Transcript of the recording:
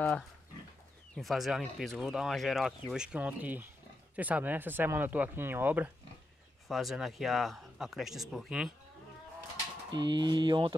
Vim fazer a limpeza. Vou dar uma geral aqui hoje, que ontem, vocês sabem, né? Essa semana eu tô aqui em obra, fazendo aqui a creche dos porquinhos. E ontem